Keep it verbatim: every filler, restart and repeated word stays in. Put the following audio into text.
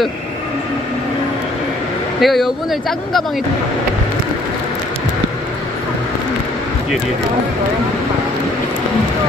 내가 여분을 작은 가방에 뒤에 뒤에 뒤에.